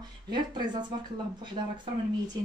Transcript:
غير الطريزه تبارك الله بوحدها راه أكثر من 200.